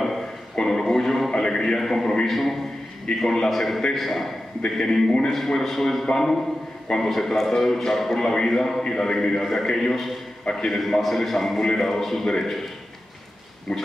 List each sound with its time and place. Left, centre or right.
0.6 s a man's voice: centre
4.7 s a man's voice: centre
10.7 s a man's voice: centre
13.7 s a man's voice: centre